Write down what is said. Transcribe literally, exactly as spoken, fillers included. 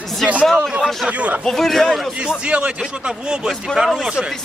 Зігнали вашу, бо ви реально И сделайте что-то в области хорошее.